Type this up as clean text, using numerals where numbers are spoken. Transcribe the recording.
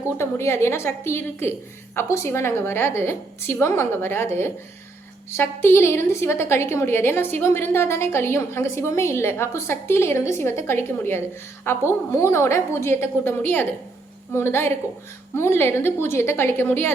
கூட்ட முடியாது, ஏன்னா சக்தி இருக்குது. அப்போது சிவன் அங்கே வராது, சிவம் அங்கே வராது. சக்தியில இருந்து சிவத்தை கழிக்க முடியாது, ஏன்னா சிவம் இருந்தால் தானே கழியும், அங்கே சிவமே இல்லை. அப்போ சக்தியில இருந்து சிவத்தை கழிக்க முடியாது. அப்போது 3ஓட பூஜ்ஜியத்தை கூட்ட முடியாது, 3 தான் இருக்கும். 3ல இருந்து பூஜ்ஜியத்தை கழிக்க முடியாது.